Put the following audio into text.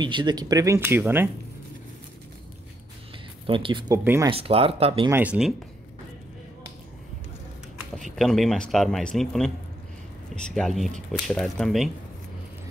Medida aqui preventiva, né? Então aqui ficou bem mais claro, tá? Bem mais limpo. Tá ficando bem mais claro, mais limpo, né? Esse galinho aqui que eu vou tirar ele também.